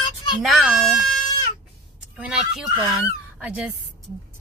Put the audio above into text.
Now, when I coupon, I just